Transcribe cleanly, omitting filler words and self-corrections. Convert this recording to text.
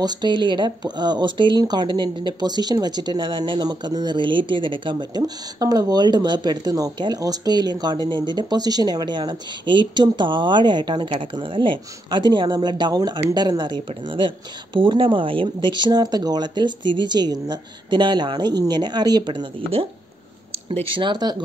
Australian കോണ്ടിനെൻറ്റിന്റെ position വെച്ചിട്ട് തന്നെ നമുക്കത് റിലേറ്റ് ചെയ്തെടുക്കാൻ പറ്റും. നമ്മൾ വേൾഡ് മാപ്പ് എടുത്ത് നോക്കിയാൽ ഓസ്ട്രേലിയൻ കോണ്ടിനെൻറ്റിന്റെ പൊസിഷൻ എവിടെയാണ്? ഏറ്റവും താഴെയായിട്ടാണ് കിടക്കുന്നത് അല്ലേ? അതിനെയാണ് നമ്മൾ ഡൗൺ അണ്ടർ എന്നറിയപ്പെടുന്നത്. പൂർണ്ണമായും ദക്ഷിണാർദ്ധഗോളത്തിൽ സ്ഥിതി ചെയ്യുന്നതിനാലാണ് ഇങ്ങനെ അറിയപ്പെടുന്നത്. ഇത് ദക്ഷിണാർദ്ധ